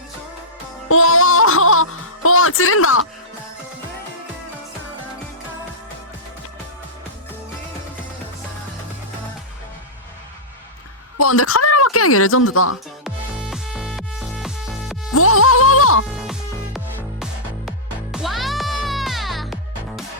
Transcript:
와, 와, 와, 와, 지린다. 와, 근데 카메라 바뀌는 게 레전드다. 와, 와, 와, 와! 와!